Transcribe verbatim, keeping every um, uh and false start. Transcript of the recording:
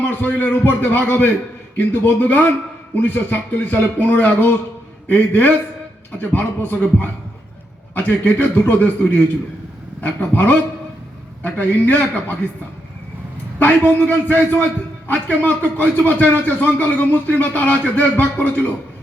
আমার শরীরের উপর দিয়ে ভাগ হবে। কিন্তু বন্ধুগণ, উনিশশো সাতচল্লিশ সালে পনেরোই আগস্ট এই দেশ আজকে ভারতবর্ষকে আজকে কেটে দুটো দেশ তৈরি হয়েছিল, একটা ভারত, একটা ইন্ডিয়া, একটা পাকিস্তান। তাই বন্ধুগণ, সেই সময় আজকে মাত্র কয়েকশো পার্সেন্ট আছে সংখ্যালঘু মুসলিমরা, তারা আজকে দেশ ভাগ করেছিল।